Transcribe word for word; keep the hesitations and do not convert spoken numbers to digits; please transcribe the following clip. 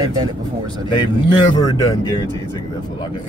They've done it before, so they've never done guaranteed tickets at Foot Locker.